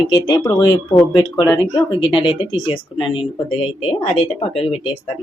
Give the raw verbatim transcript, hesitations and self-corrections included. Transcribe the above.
అయితే ఇప్పుడు పోపు పెట్టుకోవడానికి ఒక గిన్నెలు అయితే తీసేసుకున్నాను నేను కొద్దిగా అయితే, అదైతే పక్కకు పెట్టేస్తాను.